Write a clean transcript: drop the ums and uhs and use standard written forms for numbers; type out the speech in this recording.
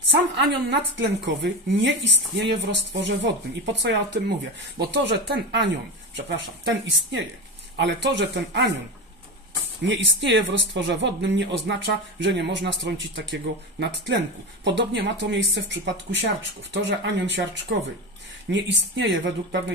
Sam anion nadtlenkowy nie istnieje w roztworze wodnym. I po co ja o tym mówię? Bo to, że ten anion, przepraszam, ten istnieje, ale to, że ten anion nie istnieje w roztworze wodnym, nie oznacza, że nie można strącić takiego nadtlenku. Podobnie ma to miejsce w przypadku siarczków. To, że anion siarczkowy nie istnieje według pewnej